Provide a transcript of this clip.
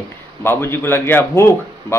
बाबूजी को लग गया भूख।